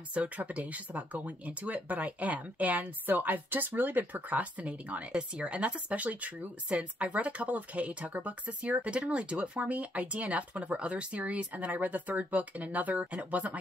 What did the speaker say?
I'm so trepidatious about going into it, but I am. And so I've just really been procrastinating on it this year. And that's especially true since I've read a couple of K.A. Tucker books this year that didn't really do it for me. I DNF'd one of her other series, and then I read the third book in another, and it wasn't my